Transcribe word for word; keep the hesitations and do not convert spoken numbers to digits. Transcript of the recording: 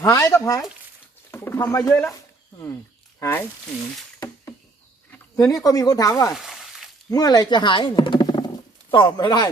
หายครับหาย ผมทำมาเยอะแล้วอืมหายอืม ทีนี้ก็มีคนถามว่า เมื่อไหร่จะหายเนี่ย ตอบไม่ได้